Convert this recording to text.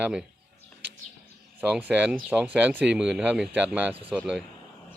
ครับนี่200,000 240,000ครับนี่จัดมาสดๆเลย